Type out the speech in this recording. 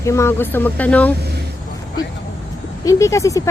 Yung mga gusto magtanong, hindi kasi si